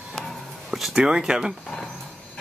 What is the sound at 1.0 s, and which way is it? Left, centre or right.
Speech, centre.